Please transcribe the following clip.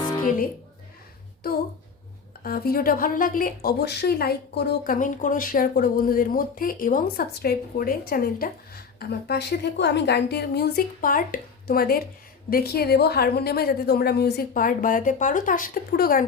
স্কেলে। তো ভিডিওটা ভালো লাগলে অবশ্যই লাইক করো, কমেন্ট করো, শেয়ার করো বন্ধুদের মধ্যে এবং সাবস্ক্রাইব করে চ্যানেলটা আমার পাশে থেকো। আমি গানটির মিউজিক পার্ট তোমাদের দেখিয়ে দেবো হারমোনিয়ামে, যাতে তোমরা মিউজিক পার্ট বাজাতে পারো, তার সাথে পুরো গান।